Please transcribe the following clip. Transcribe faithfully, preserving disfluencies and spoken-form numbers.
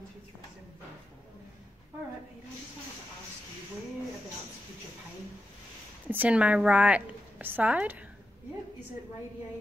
Two three seven five four. All right, Peter, I just wanted to ask you, whereabouts did your pain? It's in my right side. Yep, is it radiating?